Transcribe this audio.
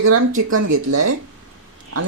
Gram chicken घेतलं आहे. आणि